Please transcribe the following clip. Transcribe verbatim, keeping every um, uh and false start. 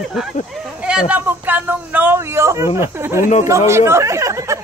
Ella está buscando un novio. Uno, uno que novio.